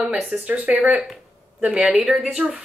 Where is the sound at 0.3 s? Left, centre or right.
Right.